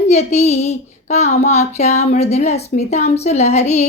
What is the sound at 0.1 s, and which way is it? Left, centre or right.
Child singing, left.